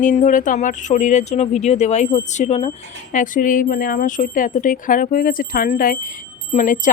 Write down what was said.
দিন ধরে তো আমার শরীরের জন্য ভিডিও দেওয়াই হচ্ছিল না। অ্যাকচুয়ালি মানে আমার শরীরটা এতটাই খারাপ হয়ে গেছে ঠান্ডায়, মানে।